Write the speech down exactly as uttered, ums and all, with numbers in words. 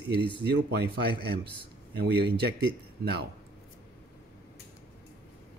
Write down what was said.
It is zero point five amps, and we will inject it now.